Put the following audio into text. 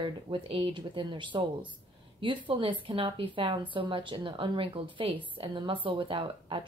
With age within their souls. Youthfulness cannot be found so much in the unwrinkled face and the muscle without